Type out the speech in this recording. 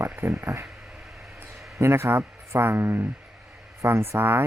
ปัดขึ้นอ่ะ นี่นะครับ ฝั่งซ้าย